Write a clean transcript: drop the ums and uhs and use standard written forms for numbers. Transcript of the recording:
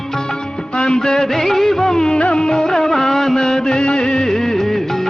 அந்த தெய்வம் நம் உறவானது.